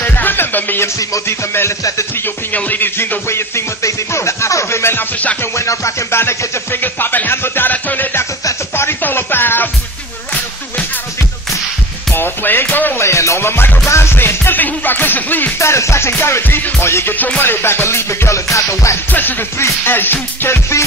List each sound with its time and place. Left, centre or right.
0.0 s music: left
1.2 s music: left
2.2 s speech: left
3.3 s music: left
4.9 s music: left
5.4 s speech: left
8.7 s speech: left
12.1 s music: left
12.9 s speech: left
15.6 s music: left
17.1 s music: left
19.6 s speech: left